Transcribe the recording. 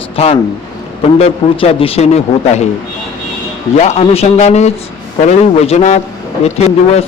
प्रस्थान पंढरपूरच्या दिशेने होत आहे. या अनुषंगानेच परळी वैजनाथ येथे दिवस.